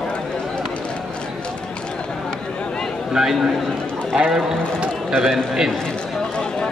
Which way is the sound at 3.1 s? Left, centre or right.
Centre.